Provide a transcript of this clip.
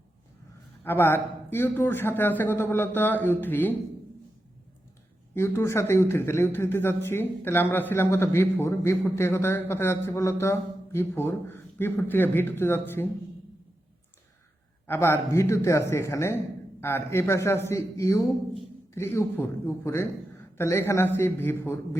আবার ইউ টুর সাথে আছে কত বলতো? You three. You টুর সাথে you three, তাহলে ইউ থ্রিতে যাচ্ছি। তাহলে আমরা ছিলাম কত? V four. V four থেকে কোথায় কোথায় যাচ্ছি বলতো? V four. V four থেকে ভি টুতে যাচ্ছি। আবার ভি টুতে আছে এখানে, আর এই পাশে আছি you three, you four, you ফোরে। তাহলে এখানে আছি ভি ফোর।